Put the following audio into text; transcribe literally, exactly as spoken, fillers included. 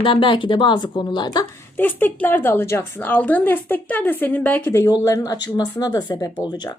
Belki de bazı konularda destekler de alacaksın. Aldığın destekler de senin belki de yollarının açılmasına da sebep olacak.